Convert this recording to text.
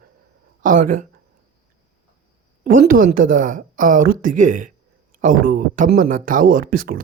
ಆಗ ಒಂದು ಹಂತದ ಆ ವೃತ್ತಿಗೆ ಅವರು ತಮ್ಮನ್ನು ತಾವು ಅರ್ಪಿಸ್ಕೊಳ್ತಾರೆ.